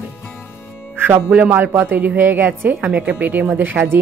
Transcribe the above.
সবগুলো মালপোয়া তৈরি হয়ে গেছে। আমি একটা প্লেটের মধ্যে সাজিয়ে